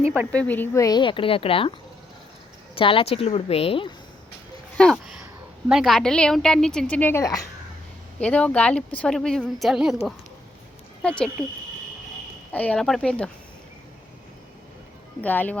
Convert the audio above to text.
అన్నీ పడిపోయి విరిగిపోయాయి ఎక్కడికక్కడ. చాలా చెట్లు పడిపోయాయి. మన గార్డెన్లో ఏముంటాయి, అన్నీ చిన్న చిన్నవే కదా. ఏదో గాలి స్వరూపం చూపించాలని. అదిగో ఆ చెట్టు అది ఎలా పడిపోయిందో గాలి.